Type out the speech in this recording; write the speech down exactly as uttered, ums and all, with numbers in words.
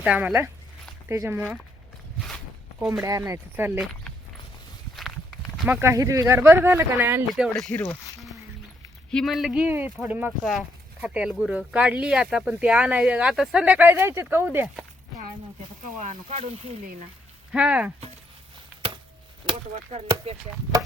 आम्हाला त्याच्यामुळं कोंबड्या आणायचं चाललंय. मका हिरवीगार बरं झालं का नाही आणली तेवढं हिरवं. ही म्हणलं घे थोडी मका खात्याला गुरं काढली आता, पण ते आणाय आता संध्याकाळी जायचे का उद्या? काय माहिती आता कवा आणू, काढून ठेवली ना. हा. वट वट करण्यापेक्षा.